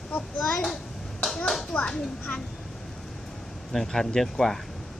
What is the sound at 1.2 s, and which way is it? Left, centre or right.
Clapping, centre.